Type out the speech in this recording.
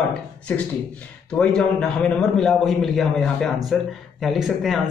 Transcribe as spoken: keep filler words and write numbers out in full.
Sixty. तो वही जो हमें नंबर मिला वही मिल गया हमें यहाँ पे आंसर। यहाँ लिख सकते हैं।